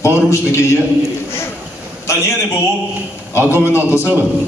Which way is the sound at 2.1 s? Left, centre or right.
Left.